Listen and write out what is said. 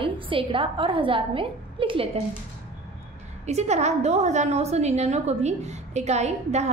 सैकड़ा और हज़ार में लिख लेते हैं। इसी तरह 2999 को भी इकाई, दहाई।